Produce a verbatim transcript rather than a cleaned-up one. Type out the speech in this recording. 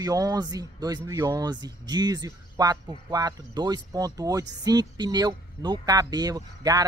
onze, dois mil e onze, diesel quatro por quatro, dois ponto oito, cinco pneus no cabelo,